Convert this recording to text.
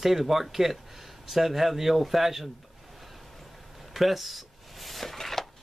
State-of-art kit. Instead of having the old-fashioned press.